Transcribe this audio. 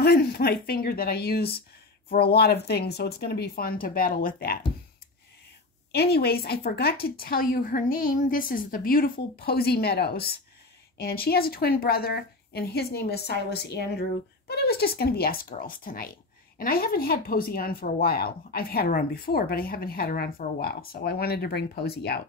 On my finger that I use for a lot of things, so it's going to be fun to battle with that. Anyways, I forgot to tell you her name. This is the beautiful Posy Meadows. And she has a twin brother, and his name is Silas Andrew. But it was just going to be us girls tonight. And I haven't had Posy on for a while. I've had her on before, but I haven't had her on for a while. So I wanted to bring Posy out.